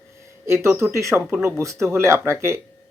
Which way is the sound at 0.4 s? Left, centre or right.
Right.